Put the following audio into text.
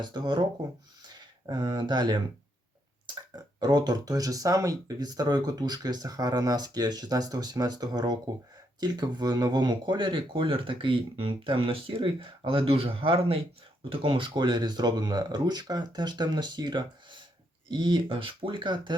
Року. Далі ротор той же самий від старої котушки Sahara Nasky 16-17 року, тільки в новому кольорі. Колір такий темно-сірий, але дуже гарний. У такому ж кольорі зроблена ручка, теж темно-сіра, і шпулька теж.